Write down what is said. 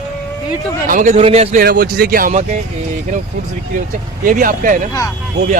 আমাকে ধরে নিয়ে আসলো, এরা বলছে যে কি আমাকে এখানে ফ্রুটস বিক্রি হচ্ছে। ये भी आपका है ना? हाँ। वो भी।